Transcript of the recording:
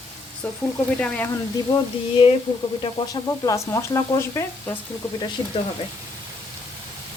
So ফুলকপিটা আমি এখন দিব, দিয়ে ফুলকপিটা কষাবো, প্লাস মশলা কষবে, প্লাস ফুলকপিটা সিদ্ধ হবে।